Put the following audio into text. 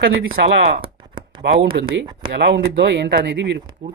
అనేది చాలా బాగుంటుంది. ఎలా ఉండిద్దో ఏంటనేది మీరు పూర్తి.